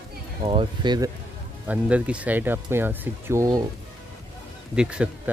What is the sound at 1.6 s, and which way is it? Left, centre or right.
Speech, centre.